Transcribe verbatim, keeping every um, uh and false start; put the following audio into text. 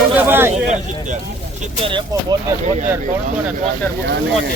સિત્તેર, સિત્તેર, એકો, બોતેર, તોતેર, ત્રણસો ને તોતેર, ચુમ્મોતેર.